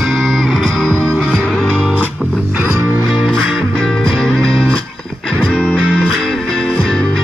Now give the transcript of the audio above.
(no speech)